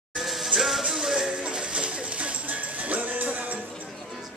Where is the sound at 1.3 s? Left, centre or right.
Centre.